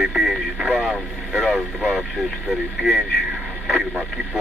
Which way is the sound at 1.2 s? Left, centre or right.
Centre.